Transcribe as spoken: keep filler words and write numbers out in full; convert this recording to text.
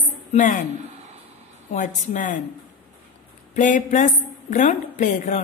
Man, watchman. Play plus ground, playground.